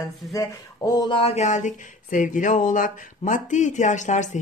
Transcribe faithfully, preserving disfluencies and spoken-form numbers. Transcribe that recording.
Size Oğlağa geldik. Sevgili Oğlak, maddi ihtiyaçlar.